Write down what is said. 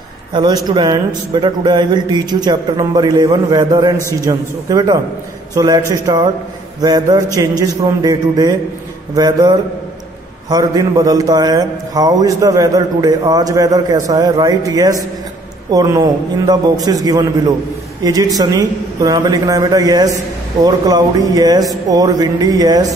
Hello students, beta today I will teach you chapter number 11, weather and seasons. Okay beta, so let's start. Weather changes from day to day. Weather हर दिन बदलता है। How is the weather today? आज weather कैसा है? Write yes or no in the boxes given below. Is it sunny? तो यहाँ पे लिखना है बेटा yes, और क्लाउडी yes, और विंडी यस।